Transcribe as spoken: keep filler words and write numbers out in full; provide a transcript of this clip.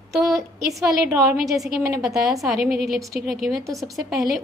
तो इस वाले ड्रॉर में जैसे कि मैंने बताया सारे मेरी लिपस्टिक रखी हुई है। तो सबसे पहले।